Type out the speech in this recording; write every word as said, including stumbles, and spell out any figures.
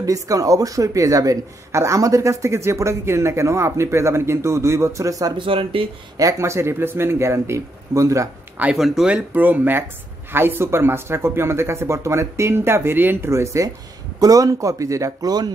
Discount অবশ্যই পেয়ে যাবেন। আর আমাদের কাছ থেকে যে প্রোডাক্ট কিনেন না কেন, আপনি পেয়ে যাবেন কিন্তু দুই বছরের সার্ভিস ওয়ারেন্টি, এক মাসের রিপ্লেসমেন্ট গ্যারান্টি। বন্ধুরা, iPhone twelve Pro Max high super master copy আমাদের কাছে বর্তমানে তিনটা ভেরিয়েন্ট রয়েছে। ক্লোন কপি, যেটা ক্লোন।